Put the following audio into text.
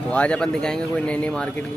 तो आज अपन दिखाएंगे कोई नई नई मार्केट की।